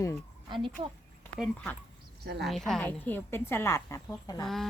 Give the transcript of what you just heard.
อันนี้พวกเป็นผัก สลัด นี่ค่ะ อันไหน kale เป็นสลัดนะพวกสลัด